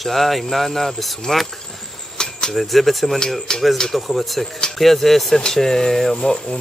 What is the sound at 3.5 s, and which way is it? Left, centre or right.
Speech, left.